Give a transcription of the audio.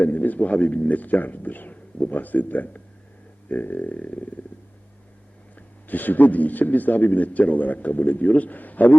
Efendimiz bu Habib-i Neccar'dır. Bu bahsedilen kişi dediği için biz de Habib-i Neccar olarak kabul ediyoruz. Habib